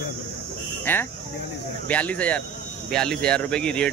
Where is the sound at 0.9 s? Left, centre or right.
Centre.